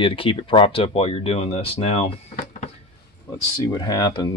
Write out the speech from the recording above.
To keep it propped up while you're doing this. Now, let's see what happens.